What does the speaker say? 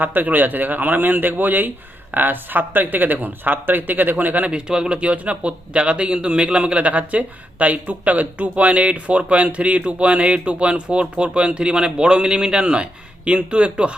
7 তারিখ চলে যাচ্ছে। দেখুন, আমরা মেন দেখবো যে এই 7 তারিখ থেকে দেখুন, 7 তারিখ থেকে দেখুন এখানে বৃষ্টিপাতগুলো কী হচ্ছে না, জায়গাতেই কিন্তু মেঘলা মেঘলা দেখাচ্ছে। তাই টুকটাক 2.8, 4.3, 2.8, 2.4, 4.3, মানে বড় মিলিমিটার নয়, কিন্তু একটু।